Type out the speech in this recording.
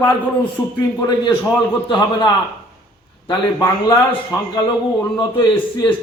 বার করুন, সুপ্রিম কোর্টে গিয়ে সওয়াল করতে হবে না। তাহলে বাংলার সংখ্যালঘু উন্নত এসসি।